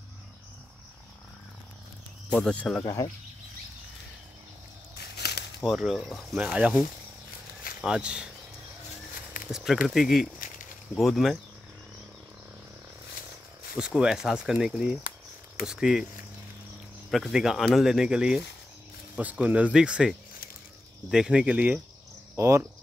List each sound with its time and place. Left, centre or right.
2.5 s speech: centre
2.8 s speech: left
5.7 s speech: centre
6.3 s speech: centre
7.8 s speech: centre
9.5 s speech: centre
13.7 s speech: centre
17.1 s speech: centre
21.1 s speech: centre
22.3 s speech: right